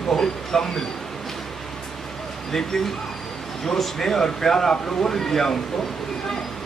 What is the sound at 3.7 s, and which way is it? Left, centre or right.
Speech, centre.